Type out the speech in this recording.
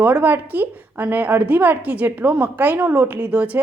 1.5 વાટકી અને અડધી વાટકી જેટલો મકાઈનો લોટ લીધો છે.